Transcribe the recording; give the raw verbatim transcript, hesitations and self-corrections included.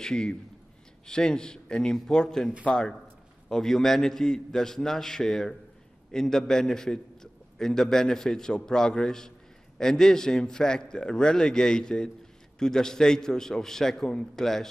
Achieved, since an important part of humanity does not share in the benefit in the benefits of progress and is in fact relegated to the status of second-class.